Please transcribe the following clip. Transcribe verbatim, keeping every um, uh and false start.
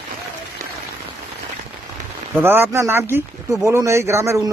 তো দাদা, আপনার নাম কি একটু বলুন, এই গ্রামের উন্নয়ন।